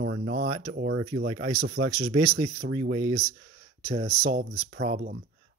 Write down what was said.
Or not, or if you like Isoflex. There's basically three ways to solve this problem.